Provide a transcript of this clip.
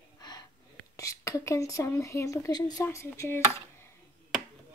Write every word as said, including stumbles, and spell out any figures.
Just cooking some hamburgers and sausages.